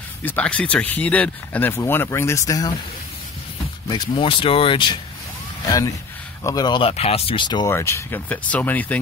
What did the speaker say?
These back seats are heated, and then if we want to bring this down, it makes more storage, and look at all that pass-through storage. You can fit so many things.